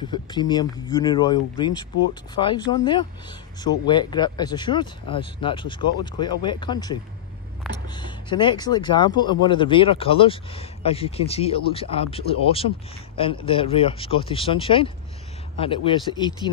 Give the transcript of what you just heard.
We put premium Uniroyal Rainsport 5s on there, so wet grip is assured, as naturally Scotland's quite a wet country. It's an excellent example in one of the rarer colours. As you can see, it looks absolutely awesome in the rare Scottish sunshine, and it wears the 18